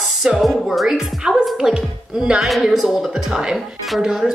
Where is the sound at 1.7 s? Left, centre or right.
Right.